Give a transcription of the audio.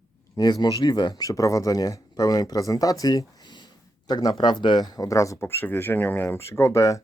Nie jest możliwe przeprowadzenie pełnej prezentacji. Tak naprawdę od razu po przywiezieniu miałem przygodę.